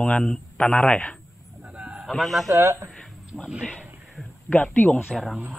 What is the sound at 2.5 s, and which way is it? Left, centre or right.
Speech, right.